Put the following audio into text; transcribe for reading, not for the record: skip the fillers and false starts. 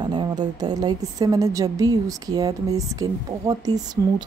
में मदद देता है। लाइक इससे मैंने जब भी यूज़ किया है तो मेरी स्किन बहुत ही स्मूथ।